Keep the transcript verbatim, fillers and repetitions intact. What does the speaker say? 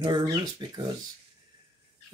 Nervous because.